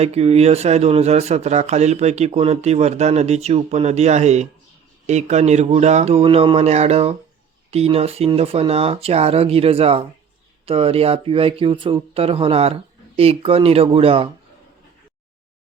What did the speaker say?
QSI 2017. खालीलपैकी कोणती वर्धा नदीची उपनदी आहे? 1 निरगुडा, 2 मन्याड, 3 सिंदफणा, 4 गिरजा. तर या PYQचं उत्तर होणार 1 निरगुडा.